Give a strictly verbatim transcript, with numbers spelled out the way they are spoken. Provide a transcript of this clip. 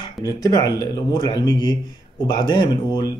بنتبع الأمور العلمية وبعدين بنقول.